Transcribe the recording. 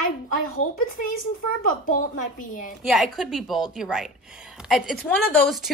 I hope it's Phineas and Ferb, but Bolt might be in. Yeah, it could be Bolt. You're right. It's one of those two.